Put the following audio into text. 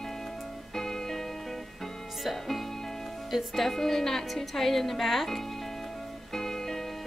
So it's definitely not too tight in the back.